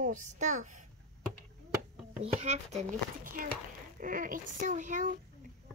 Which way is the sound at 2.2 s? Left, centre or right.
Centre.